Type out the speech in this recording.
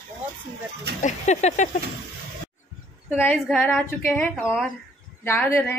बहुत सुंदर। तो गाइस घर आ चुके हैं और ज़्यादा देर रहे।